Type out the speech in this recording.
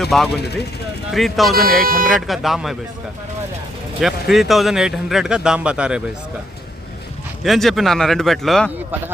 బాగుంది ఇది. 3800 का दाम है भाई इसका. 3800 का दाम बता रहे भाई इसका. ఏం చెప్పినా అన్న రెండు బెట్లు?